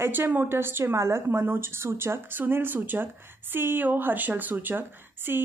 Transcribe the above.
HM मोटर्सचे मालक मनोज सूचक, सुनील सूचक, CEO Harshal सूचक,